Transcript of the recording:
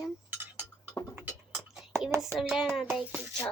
І виставляю на деякий час.